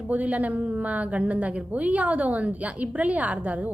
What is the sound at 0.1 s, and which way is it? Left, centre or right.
A woman's voice, right.